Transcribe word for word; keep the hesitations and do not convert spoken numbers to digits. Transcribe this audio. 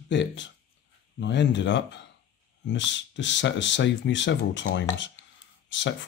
Bit. And I ended up, and this, this set has saved me several times, set